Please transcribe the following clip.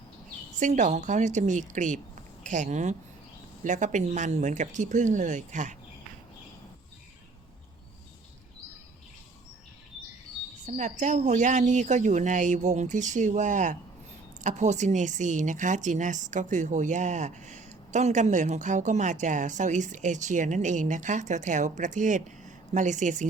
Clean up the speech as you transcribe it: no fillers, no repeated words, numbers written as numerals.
ซึ่งดอกของเขาเนี่ยจะมีกลีบแข็ง แล้วก็เป็นมันเหมือนกับขี้ผึ้งเลยค่ะ สำหรับเจ้าโฮย่านี่ก็อยู่ในวงที่ชื่อว่า Apocynaceae นะคะ genus ก็คือโฮย่า ต้นกำเนิดของเขาก็มาจาก Southeast Asia นั่นเองนะคะ แถวแถวประเทศมาเลเซียสิง